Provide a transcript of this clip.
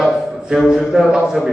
Field filter ต้อง service.